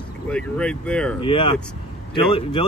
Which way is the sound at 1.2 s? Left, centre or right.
Centre.